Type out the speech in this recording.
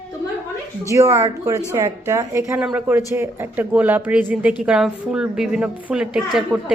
Jio art করেছে একটা। এখানে আমরা করেছি একটা গোলাপ রেজিন দিয়ে কী করে আমরা ফুল, বিভিন্ন ফুলের টেক্সচার করতে।